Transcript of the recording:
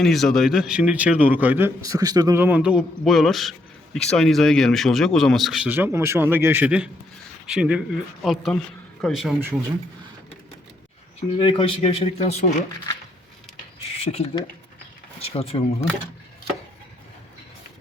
Hizadaydı. Şimdi içeri doğru kaydı. Sıkıştırdığım zaman da o boyalar ikisi aynı hizaya gelmiş olacak. O zaman sıkıştıracağım. Ama şu anda gevşedi. Şimdi alttan kayışı almış olacağım. Şimdi V kayışı gevşedikten sonra şu şekilde çıkartıyorum buradan.